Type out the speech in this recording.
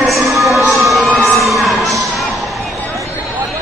Match.